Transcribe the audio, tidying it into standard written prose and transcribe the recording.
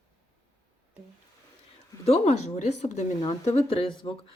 В до мажорі субдомінантовий тризвук.